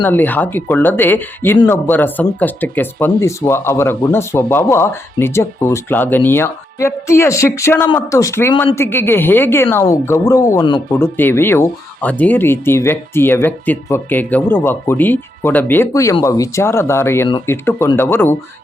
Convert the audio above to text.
ನಲ್ಲಿ ಹಾಕಿಕೊಳ್ಳದೆ ಇನ್ನೊಬ್ಬರ ಸಂಕಷ್ಟಕ್ಕೆ ಸ್ಪಂದಿಸುವ ಅವರ ಗುಣ ಸ್ವಭಾವ ನಿಜಕ್ಕೂ ಶ್ಲಾಘನೀಯ. ವ್ಯಕ್ತಿಯ ಶಿಕ್ಷಣ ಮತ್ತು ಶ್ರೀಮಂತಿಕೆಗೆ ಹೇಗೆ ನಾವು ಗೌರವವನ್ನು ಕೊಡುತ್ತೇವೆಯೋ, ಅದೇ ರೀತಿ ವ್ಯಕ್ತಿಯ ವ್ಯಕ್ತಿತ್ವಕ್ಕೆ ಗೌರವ ಕೊಡಬೇಕು ಎಂಬ ವಿಚಾರಧಾರೆಯನ್ನು ಇಟ್ಟುಕೊಂಡವರು.